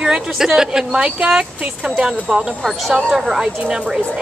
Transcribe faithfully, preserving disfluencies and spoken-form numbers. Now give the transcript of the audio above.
If you're interested in Micah, please come down to the Baldwin Park Shelter. Her I D number is